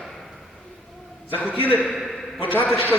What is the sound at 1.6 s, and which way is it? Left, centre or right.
Speech, left.